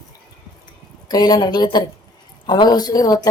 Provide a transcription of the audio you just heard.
ಕೈಯೆಲ್ಲ ನಡ್ಗಲಿತ್ತಾರೆ. ಅವಾಗ.